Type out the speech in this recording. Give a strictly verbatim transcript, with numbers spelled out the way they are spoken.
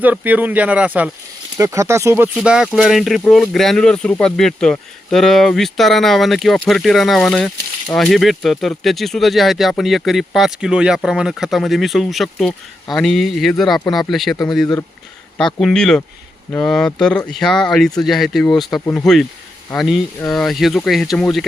जर पेरून देणार असाल तर खतासोबत सुद्धा क्लोरॅन्ट्रिप्रोल ग्रॅन्युलर स्वरूपात भेटतं, तर अ, विस्तारा नावानं किंवा फर्टिरा नावानं अ, हे भेटतं. तर त्याचीसुद्धा जे आहे ते आपण एकरी पाच किलो याप्रमाणे खतामध्ये मिसळू शकतो आणि हे जर आपण आपल्या शेतामध्ये जर टाकून दिलं अ, तर ह्या अळीचं जे आहे ते व्यवस्थापन होईल आणि अ, हे जो काही ह्याच्यामुळे जे.